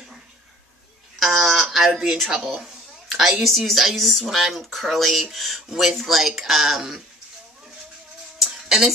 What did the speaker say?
I would be in trouble. I use this when I'm curly with like, and then.